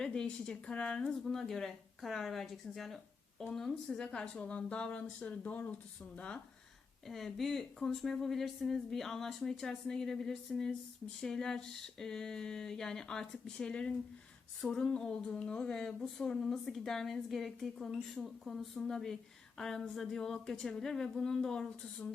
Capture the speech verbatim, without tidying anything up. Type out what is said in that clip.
Değişecek. Kararınız buna göre karar vereceksiniz. Yani onun size karşı olan davranışları doğrultusunda bir konuşma yapabilirsiniz, bir anlaşma içerisine girebilirsiniz. Bir şeyler, yani artık bir şeylerin sorun olduğunu ve bu sorunu nasıl gidermeniz gerektiği konusunda bir aranızda diyalog geçebilir ve bunun doğrultusunda.